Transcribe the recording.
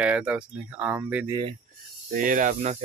आया था, उसने आम भी दिए। तो ये रहा अपना।